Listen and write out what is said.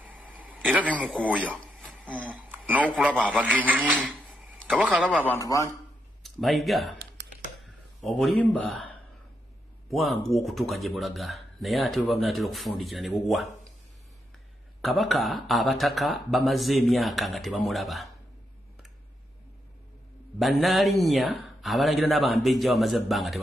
Era bimukooya n'okulaba abagenyi. Kabaka alaba abantu bangi. Mayiga, obulimba bwangu okutuuka gye bulaga, naye ate bwe bunaatera okufundikira ne bugwa. Kabaka abataka bamaze emyaka nga tebamulaba. Bannaalinnya, abalangira n'abambejja bamaze ebbanga.